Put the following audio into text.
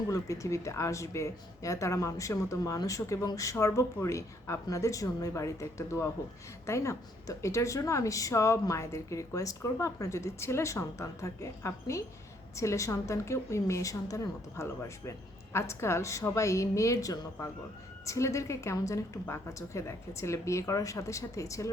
গুলো পৃথিবীতে আসবে, তারা মানুষের মতো মানুষ হোক এবং সর্বোপরি আপনাদের জন্যই বাড়িতে একটা দোয়া হোক, তাই না? তো এটার জন্য আমি সব মায়েদেরকে রিকোয়েস্ট করবো, আপনার যদি ছেলে সন্তান থাকে, আপনি ছেলে সন্তানকে ওই মেয়ে সন্তানের মতো ভালোবাসবেন। আজকাল সবাই মেয়ের জন্য পাগল, ছেলেদেরকে কেমন যেন একটু বাঁকা চোখে দেখে। ছেলে বিয়ে করার সাথে সাথেই ছেলে।